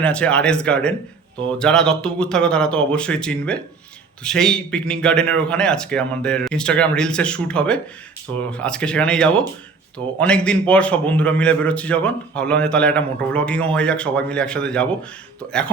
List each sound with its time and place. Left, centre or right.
0.0 s a man's voice: centre